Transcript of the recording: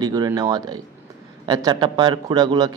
করে নেওয়া যায়। এর চারটা পায়ের খুঁড়াগুলো।